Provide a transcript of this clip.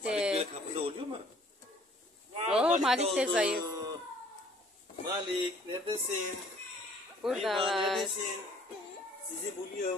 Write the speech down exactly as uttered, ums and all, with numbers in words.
Malik böyle kapıda oluyor mu? Oo, Malik de zayıf. Malik neredesin? Buradalar. Neredesin? Sizi buluyorum.